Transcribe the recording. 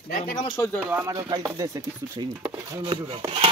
একটা কামড় সহ্য হলো, আমারও খাইতে দিয়েছে কিছু সেই।